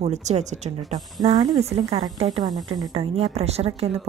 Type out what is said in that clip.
പൊളിച്ച് വെച്ചിട്ടുണ്ട് കേട്ടോ. 4 വിസിലും കറക്റ്റായിട്ട് വന്നിട്ടുണ്ട് കേട്ടോ. ഇനി ആ പ്രഷറൊക്കെ ഒന്ന്